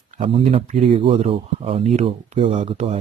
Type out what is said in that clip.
ಮುಂದಿನ ಪೀಳಿಗೆಗೂ ಅದರ ನೀರು ಉಪಯೋಗ ಆಗುತ್ತೋ.